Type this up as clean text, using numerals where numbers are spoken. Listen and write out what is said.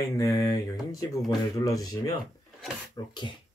있는 이 힌지 부분을 눌러주시면 이렇게.